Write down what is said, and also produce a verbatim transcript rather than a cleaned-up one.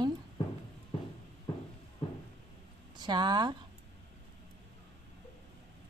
चार।